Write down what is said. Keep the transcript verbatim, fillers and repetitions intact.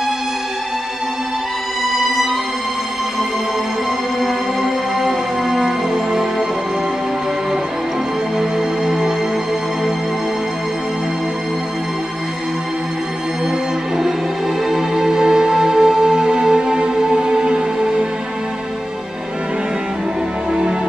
(no speech)